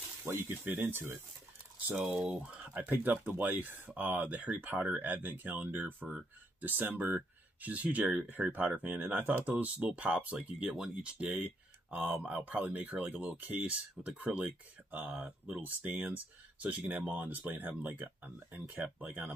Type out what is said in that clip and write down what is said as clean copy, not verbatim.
what you could fit into it. So I picked up the wife the Harry Potter advent calendar for December. She's a huge Harry Potter fan, and I thought those little pops, like you get one each day. I'll probably make her like a little case with acrylic little stands so she can have them all on display and have them like on the end cap, like on a